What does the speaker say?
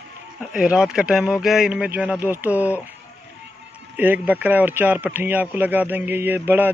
रात का टाइम हो गया। इनमें जो है ना दोस्तों एक बकरा और 4 पट्टियाँ आपको लगा देंगे। ये बड़ा।